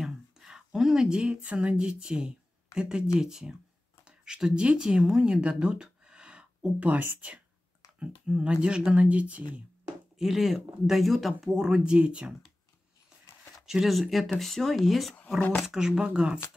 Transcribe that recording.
Он надеется на детей. Это дети. Что дети ему не дадут упасть. Надежда на детей. Или дает опору детям. Через это все есть роскошь, богатство.